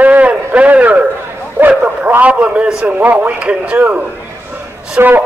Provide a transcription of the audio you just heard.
Better what the problem is and what we can do. So.